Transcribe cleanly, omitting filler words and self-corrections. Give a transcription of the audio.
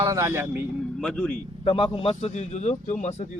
આલ્યા મજૂરી. તમાકુ મસ્ત થયું, જોજો કેવું મસ્ત થયું.